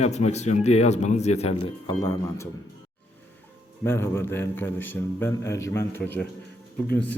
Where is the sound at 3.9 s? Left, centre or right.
Centre.